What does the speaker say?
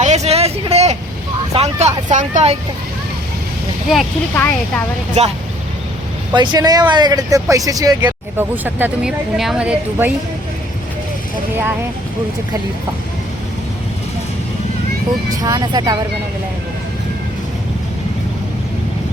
अरे श्रेयस, इकडे सांगतो सांगतो, ऐकतो. हे ॲक्च्युली काय आहे? टावर आहे का? जा, पैसे नाही आहे माझ्याकडे, ते पैशाशिवाय घेत. हे बघू शकता तुम्ही, पुण्यामध्ये दुबई. तर हे आहे बुर्ज खलिफा. खूप छान असा टावर बनवलेला आहे बघा.